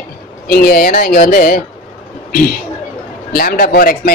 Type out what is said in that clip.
இங்கே, ஏன்னா இங்கே வந்து lambda power X.